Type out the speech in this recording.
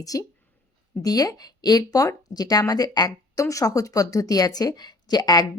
দিয়ে এরপর যেটা আমাদের একদম সহজ পদ্ধতি আছে যে এক।